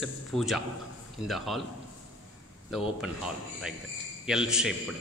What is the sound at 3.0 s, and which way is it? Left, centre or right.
Speech, centre.